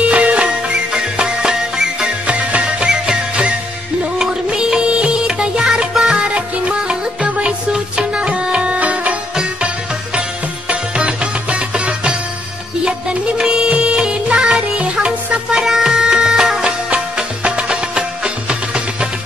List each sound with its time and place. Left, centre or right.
0.1 s music: right
0.9 s music: right
2.2 s music: right; by 6.1 s centre
6.1 s music: right
7.2 s music: right
7.7 s music: right
10.7 s music: right
13.4 s music: right
15.5 s music: centre
16.6 s music: right